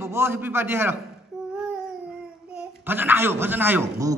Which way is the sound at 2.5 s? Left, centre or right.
Centre.